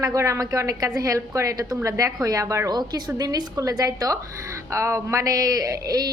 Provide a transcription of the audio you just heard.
রান্নাঘরে আমাকে অনেক কাজে হেল্প করে, এটা তোমরা দেখোই। আবার ও কিছুদিন স্কুলে যাইতো, মানে এই।